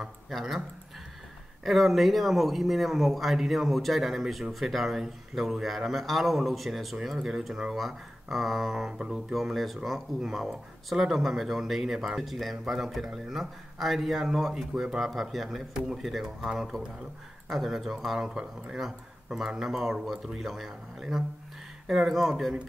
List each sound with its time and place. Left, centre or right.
0.3 s speech: centre
18.2 s speech: centre
18.8 s speech: centre